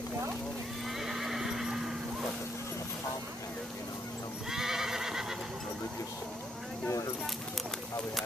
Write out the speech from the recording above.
Like a compound, you know, some religious order. Probably.